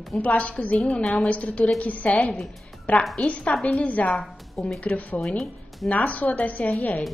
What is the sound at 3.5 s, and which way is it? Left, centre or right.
Speech, centre.